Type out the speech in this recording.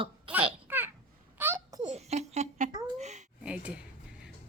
এই যে।